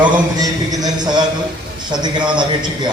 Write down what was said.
യോഗം വിജയിപ്പിക്കുന്നതിന് സഖാക്കൾ ശ്രദ്ധിക്കണമെന്ന് അപേക്ഷിക്കുക.